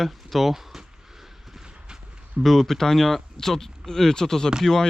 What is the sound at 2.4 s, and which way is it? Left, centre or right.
Speech, centre.